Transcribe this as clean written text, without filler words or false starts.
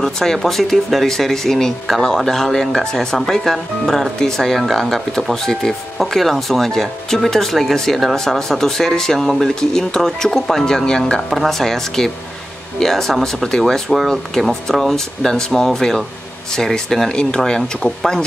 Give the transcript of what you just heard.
Menurut saya positif dari series ini. Kalau ada hal yang nggak saya sampaikan, berarti saya nggak anggap itu positif. Oke, langsung aja. Jupiter's Legacy adalah salah satu series yang memiliki intro cukup panjang yang nggak pernah saya skip. Ya, sama seperti Westworld, Game of Thrones, dan Smallville. Series dengan intro yang cukup panjang.